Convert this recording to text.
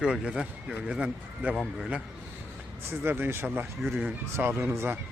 Gölgeden devam böyle. Sizler de inşallah yürüyün, sağlığınıza.